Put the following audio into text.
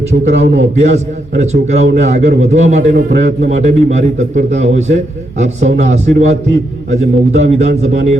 છોકરાઓનો અભ્યાસ અને છોકરાઓને આગળ વધવા માટેનો પ્રયત્ન માટે બી મારી તત્પરતા હોય છે. આપ સૌના આશીર્વાદથી આજે મહુધા વિધાનસભાની